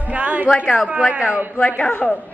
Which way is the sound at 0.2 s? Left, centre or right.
Right.